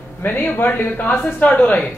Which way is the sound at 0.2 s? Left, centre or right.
Left.